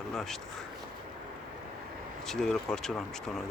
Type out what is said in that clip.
Açtık. İçi de böyle parçalanmış tornavida.